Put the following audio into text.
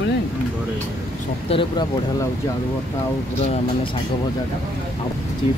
ସତରେ ପୁରା ବଢ଼ିଆ ଲାଗୁଛି ଆଳୁ ଭର୍ତ୍ତା ଆଉ ପୁରା ମାନେ ଶାଗ ଭଜାଟା ଆଉ ଚିପ୍ସ।